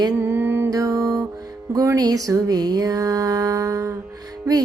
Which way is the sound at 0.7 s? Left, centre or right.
Right.